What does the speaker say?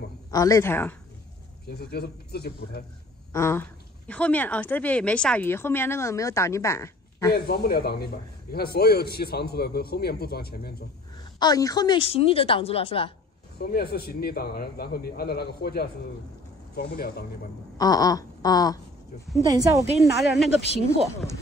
哦，内胎啊。平时就是自己补胎。啊，你后面哦，这边也没下雨，后面那个没有挡泥板。后面装不了挡泥板，你看所有骑长途的都后面不装，前面装。哦，你后面行李都挡住了是吧？后面是行李挡，然后你按照那个货架是装不了挡泥板的。哦哦哦。你等一下，我给你拿点那个苹果。